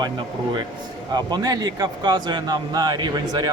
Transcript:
Напруги. Панель, яка вказує нам на рівень заряду.